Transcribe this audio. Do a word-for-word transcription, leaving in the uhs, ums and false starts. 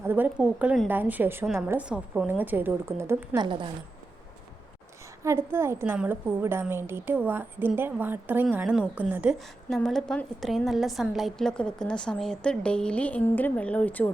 അതുപോലെ പൂക്കൾ ഉണ്ടായതിന് ശേഷവും നമ്മൾ സോഫ്റ്റ് പ്രൂണിങ് ചെയ്ത് കൊടുക്കുന്നതും നല്ലതാണ്. അടുത്തതായിട്ട് നമ്മൾ പൂവിടാൻ വേണ്ടിയിട്ട് വാ ഇതിന്റെ വാട്ടറിങ് ആണ് നോക്കുന്നത്. നമ്മളിപ്പം ഇത്രയും നല്ല സൺലൈറ്റിലൊക്കെ വെക്കുന്ന സമയത്ത് ഡെയിലി എങ്കിലും വെള്ളം ഒഴിച്ച്.